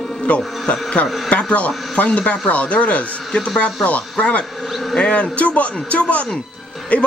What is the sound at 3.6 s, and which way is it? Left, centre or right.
Speech, left.